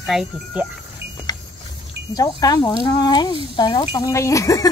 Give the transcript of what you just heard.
Cay thịt tiện. Dấu cá món thôi, tao nấu tông đi.